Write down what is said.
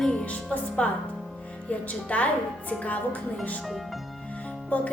Мрієш поспати. Я читаю цікаву книжку. Поки